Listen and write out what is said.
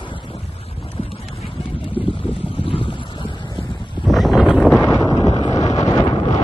(no speech)